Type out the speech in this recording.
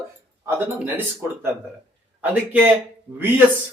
ಅದನ್ನ ನಡೆಸಿಕೊಡ್ತಾ ಇದ್ದಾರೆ. ಅದಕ್ಕೆ VS.